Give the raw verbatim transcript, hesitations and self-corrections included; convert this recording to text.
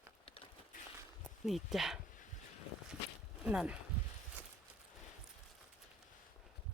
นี่จ้ะ นั่น